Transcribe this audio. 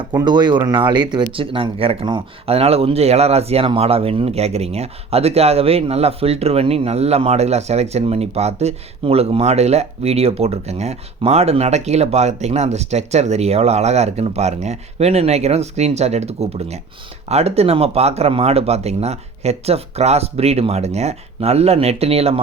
கொண்டு போய் ஒரு 4 ஈத்து வச்சு நாங்கள் கறக்கணும், அதனால் கொஞ்சம் இளராசியான மாடாக வேணும்னு கேட்குறீங்க. அதுக்காகவே நல்லா ஃபில்ட்ரு பண்ணி நல்ல மாடுகளை செலெக்ஷன் பண்ணி பார்த்து உங்களுக்கு மாடுகளை வீடியோ போட்டிருக்கேங்க. மாடு நடக்கையில் பார்த்தீங்கன்னா அந்த ஸ்ட்ரக்சர் தெரியும், எவ்வளோ அழகாக இருக்குன்னு பாருங்கள். வேணும்னு நினைக்கிறவங்க ஸ்க்ரீன்ஷாட் எடுத்து கூப்பிடுங்க. அடுத்து நம்ம பார்க்குற மாடு பார்த்தீங்கன்னா HF cross breed மாடுங்க. நல்ல நெட்டு நீள.